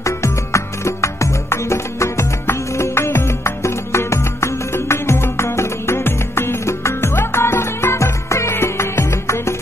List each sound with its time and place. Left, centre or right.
0.0 s music: left